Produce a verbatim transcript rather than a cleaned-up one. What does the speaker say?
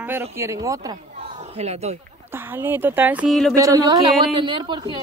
Pero quieren otra. Se las doy. Dale, total, sí, los bichos no quieren. Pero yo la voy a tener porque...